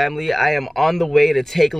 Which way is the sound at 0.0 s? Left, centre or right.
Centre.